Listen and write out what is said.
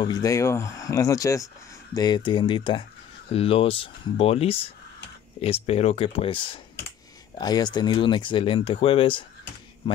Video. Buenas noches de Tiendita Los Bolis. Espero que pues hayas tenido un excelente jueves.